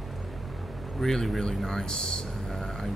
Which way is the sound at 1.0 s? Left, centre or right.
Centre.